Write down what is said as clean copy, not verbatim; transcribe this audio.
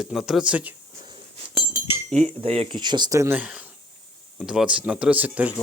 На 30 і деякі частини 20 на 30 теж.